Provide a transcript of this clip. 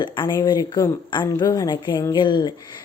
அனைவருக்கும் அன்பு வணக்கங்கள்.